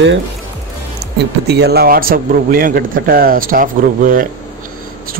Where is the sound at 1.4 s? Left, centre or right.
Right.